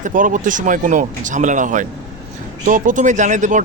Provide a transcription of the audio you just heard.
পরবর্তী সময় কোনো ঝামেলা না হয়। তো প্রথমে জানিয়ে দেব।